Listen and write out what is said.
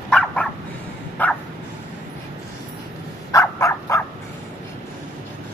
(no speech)